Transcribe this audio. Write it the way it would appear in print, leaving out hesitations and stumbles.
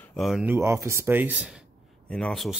New office space and also